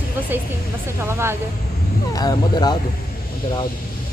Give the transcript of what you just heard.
De vocês tem bastante aula vaga? É, moderado, moderado.